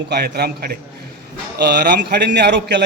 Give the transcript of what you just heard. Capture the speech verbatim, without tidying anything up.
आहेत राम खाडे. अ, राम खाडेंनी आरोप केला.